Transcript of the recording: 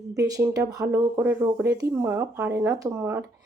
বেসিনটা ভালো করে রগড়ে দিই, মা পারে না তো মার।